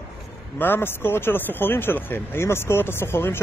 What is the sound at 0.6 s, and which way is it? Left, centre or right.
Speech, left.